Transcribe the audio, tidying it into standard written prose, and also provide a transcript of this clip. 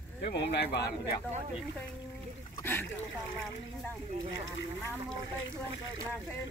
Thế mà hôm nay bà đẹp.